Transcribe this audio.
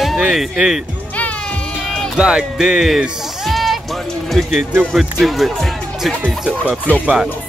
Hey, hey. Like this. You can do it, do it. Take it to flow by.